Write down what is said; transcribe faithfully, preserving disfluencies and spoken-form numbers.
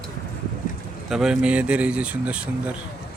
তারপরে মেয়েদের এই যে সুন্দর সুন্দর।